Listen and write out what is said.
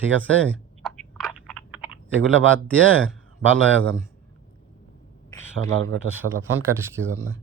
ঠিক আছে? এগুলো বাদ দিয়ে ভালো হয়ে যান। শালার বেটা শালা, ফোন কাটিস কি জন্য?